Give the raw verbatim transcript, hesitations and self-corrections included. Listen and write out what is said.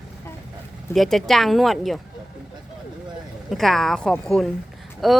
เดี๋ยวจะจ้างนวดอยู่ ขอบคุณป้าถอนด้วย ค่ะขอบคุณ เออ